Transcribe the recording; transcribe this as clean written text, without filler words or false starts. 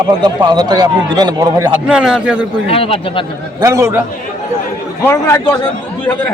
আপনার দাম 5,000 টাকা আপনি দিবেন, বড় ভাই হাত। না না, 2000 কই। দেন গরুটা, মনে করেন 10,000 2,000।